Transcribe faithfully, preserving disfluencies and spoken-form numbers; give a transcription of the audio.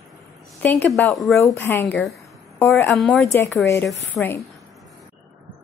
Think about rope hanger or a more decorative frame.